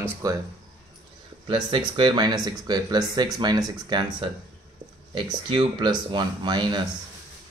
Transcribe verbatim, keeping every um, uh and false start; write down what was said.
Square plus x square minus x square plus x minus x cancel, x cube plus one minus.